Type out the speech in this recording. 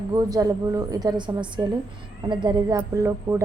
దగ్గు, జలుబులు, ఇతర సమస్యలు మన దరిదాపుల్లో కూడా.